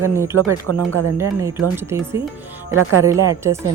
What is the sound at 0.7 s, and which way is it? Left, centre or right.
Speech, right.